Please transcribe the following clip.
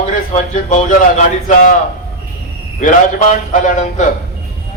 काँग्रेस वंचित बहुजन आघाडीचा विराजमान झाल्यानंतर.